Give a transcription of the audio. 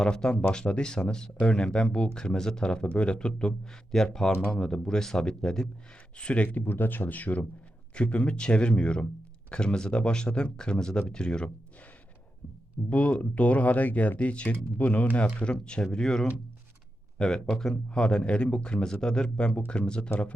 Taraftan başladıysanız, örneğin ben bu kırmızı tarafı böyle tuttum. Diğer parmağımla da buraya sabitledim. Sürekli burada çalışıyorum. Küpümü çevirmiyorum. Kırmızıda başladım, kırmızıda bitiriyorum. Bu doğru hale geldiği için bunu ne yapıyorum? Çeviriyorum. Evet, bakın halen elim bu kırmızıdadır. Ben bu kırmızı tarafı